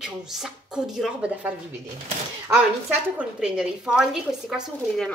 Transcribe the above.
C'è un sacco di roba da farvi vedere. Allora, ho iniziato con prendere i fogli, questi qua sono quelli del